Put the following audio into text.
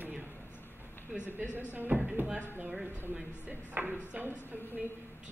Minneapolis. He was a business owner and glassblower until '96, when he sold his company to